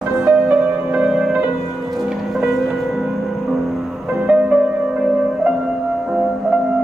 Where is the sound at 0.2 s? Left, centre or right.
Right.